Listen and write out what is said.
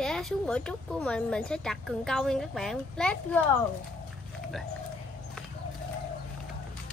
Sẽ xuống bữa chút của mình sẽ chặt cần câu nha các bạn. Let's go. Đây.